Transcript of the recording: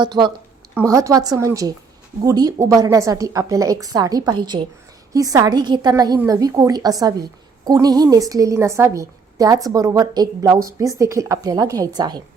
महत्त्वाचं म्हणजे गुढी उभारण्यासाठी आपल्याला एक साडी पाहिजे. ही साडी घेताना ही नवी कोरी असावी, कोणीही नेसलेली नसावी. त्याचबरोबर एक ब्लाऊज पीस देखील आपल्याला घ्यायचा आहे.